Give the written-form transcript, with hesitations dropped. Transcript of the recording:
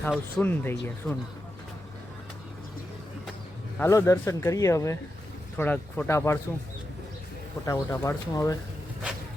હાવ સૂન થઈ ગયા, સૂન. હાલો, દર્શન કરીએ હવે, થોડાક ફોટા પાડશું, ફોટા વોટા પાડશું હવે.